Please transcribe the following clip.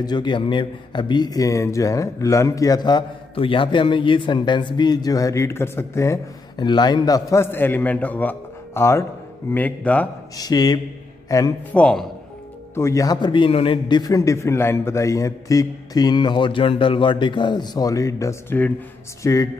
जो कि हमने अभी जो है लर्न किया था। तो यहाँ पे हमें ये सेंटेंस भी जो है रीड कर सकते हैं, line the first element of art make the shape and form. तो यहाँ पर भी इन्होंने different different line बताई हैं, thick, thin, horizontal, vertical, solid, dusted, straight.